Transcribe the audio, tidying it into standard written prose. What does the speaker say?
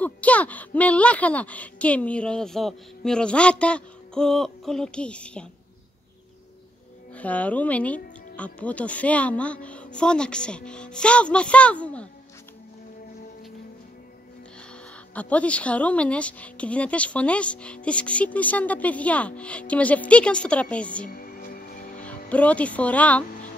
Κουκιά με λάχανα και μυρωδάτα κολοκύθια. Χαρούμενη από το θέαμα φώναξε «Θαύμα, θαύμα!» Από τις χαρούμενες και δυνατές φωνές της ξύπνησαν τα παιδιά και μαζευτήκαν στο τραπέζι. Πρώτη φορά.